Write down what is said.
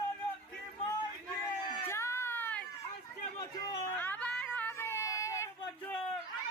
জয়। আবার হবে। বছর।